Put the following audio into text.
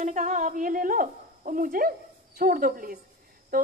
मैंने कहा आप ये ले लो और मुझे छोड़ दो प्लीज़। तो।